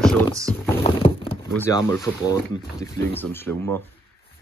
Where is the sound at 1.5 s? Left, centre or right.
Centre.